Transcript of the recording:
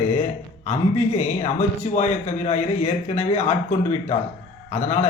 அம்பிகை நமச்சிவாய கவிராயரை ஏற்கனவே ஆட்கொண்டு விட்டாள். அதனால